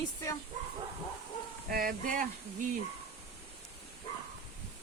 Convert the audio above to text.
Місце, де їй.